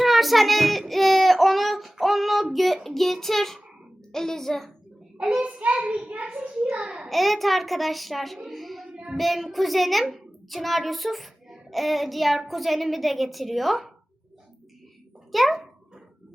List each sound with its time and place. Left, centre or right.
0.0 s speech: centre
2.8 s child singing: centre
5.4 s a child's voice: right
7.1 s speech: centre
8.4 s a sound: centre
9.1 s speech: centre
10.1 s child singing: centre
12.5 s speech: centre
15.3 s speech: centre